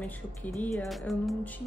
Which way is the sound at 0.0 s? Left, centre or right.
Centre.